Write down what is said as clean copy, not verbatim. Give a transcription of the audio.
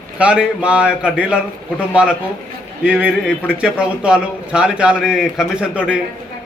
కానీ మా యొక్క డీలర్ కుటుంబాలకు ఇప్పుడు ఇచ్చే ప్రభుత్వాలు చాలి చాలని కమిషన్ తోటి.